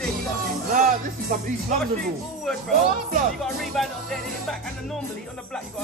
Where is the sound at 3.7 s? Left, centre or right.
Centre.